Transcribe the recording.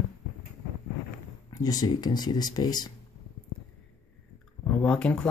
Just so you can see the space. A walk-in closet.